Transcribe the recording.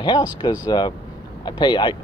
House because I